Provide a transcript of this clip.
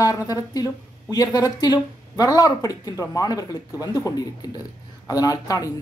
தரத்திலும் உயர்தரத்திலும் வரலாறு படிக்கின்ற மாணவர்களுக்கு வந்து கொண்டிருக்கின்றது. அதனால் தான்.